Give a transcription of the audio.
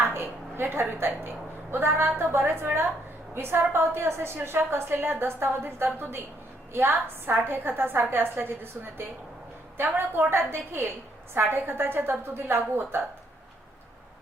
आहे हे ठरविता येते. उदाहरणार्थ, बरेच वेळा विसार पावती असे शीर्षक असलेल्या दस्तामधील तरतुदी या साठे खतासारख्या असल्याचे दिसून येते. त्यामुळे कोर्टात देखील साठे खताच्या तरतुदी लागू होतात.